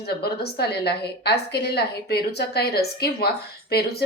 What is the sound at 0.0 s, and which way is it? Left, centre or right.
A woman's voice, left.